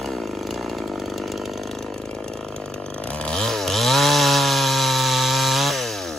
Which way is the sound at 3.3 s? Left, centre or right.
Centre.